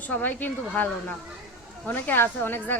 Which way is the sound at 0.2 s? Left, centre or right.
Left.